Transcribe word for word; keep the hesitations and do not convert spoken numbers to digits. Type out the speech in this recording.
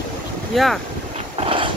Ja.